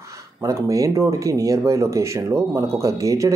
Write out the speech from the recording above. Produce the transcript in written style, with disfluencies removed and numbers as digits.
మనకు మెయిన్ రోడ్కి near by లొకేషన్లో మనకు ఒక గేటెడ్.